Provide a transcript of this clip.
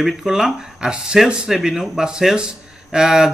Debit করলাম। আর sales revenue বা sales.